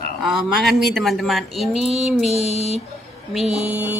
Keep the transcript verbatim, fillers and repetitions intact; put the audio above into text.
Oh, makan mie teman-teman. Ini mie mie.